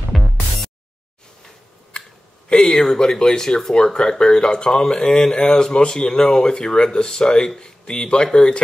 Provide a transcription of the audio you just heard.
Hey everybody, Blaze here for crackberry.com, and as most of you know, if you read the site, the BlackBerry